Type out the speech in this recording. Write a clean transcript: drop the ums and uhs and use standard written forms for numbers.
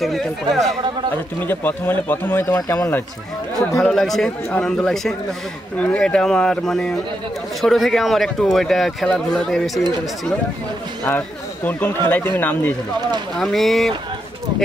Technical college. আচ্ছা, তুমি যে প্রথম হলে, প্রথম হয়ে তোমার কেমন লাগছে? খুব ভালো লাগছে, আনন্দ লাগছে। এটা আমার মানে ছোটো থেকে আমার একটু এটা খেলাধুলাতে বেশি ইন্টারেস্ট ছিল। আর কোন কোন খেলায় তুমি নাম দিয়েছিলে? আমি।